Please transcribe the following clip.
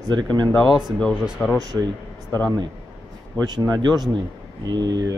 Зарекомендовал себя уже с хорошей стороны. Очень надежный и